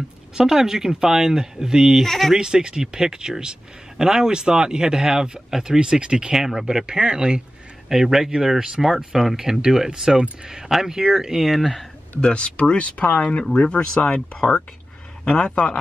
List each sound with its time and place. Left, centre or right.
0.5 s speech: centre
2.0 s speech: centre
2.3 s speech: centre
6.3 s speech: centre
12.2 s speech: left